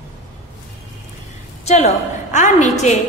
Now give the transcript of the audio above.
ચલો, આ નીચે.